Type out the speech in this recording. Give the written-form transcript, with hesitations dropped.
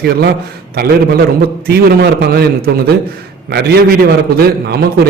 ரசிகர்லாம் தலைவர் மேலே ரொம்ப தீவிரமாக இருப்பாங்கன்னு எனக்கு தோணுது. நிறைய வீடியோ வரப்போகுது. நமக்கு ஒரு